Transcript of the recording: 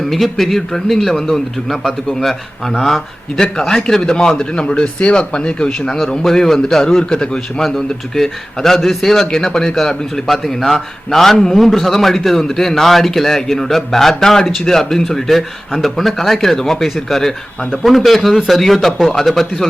மிகப்பெரிய ட்ரெண்டிங்கில் வந்துட்டு இருக்குன்னா பார்த்துக்கோங்க. ஆனால் இதை கலாய்க்கிற விதமாக வந்துட்டு நம்மளுடைய சேவாக் பண்ணியிருக்க விஷயம் தாங்க ரொம்பவே வந்துட்டு அருவருக்கத்தக்க விஷயமா வந்து வந்துட்டு இருக்கு. அதாவது சேவாக் என்ன பண்ணியிருக்காரு அப்படின்னு சொல்லி பார்த்தீங்கன்னா, நான் 3 சதம் அடித்தது வந்துட்டு நான் அடிக்கலை, என்னோட பேட் தான் அடிச்சுது அப்படின்னு சொல்லிட்டு அந்த பொண்ணை கலாய்க்கிற விதமாக பேசியிருக்காரு. அந்த பொண்ணு பேசுனது சரியோ தப்போ அதை பற்றி சொல்ல.